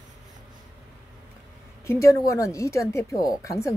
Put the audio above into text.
김 전 의원은 이 전 대표 강성.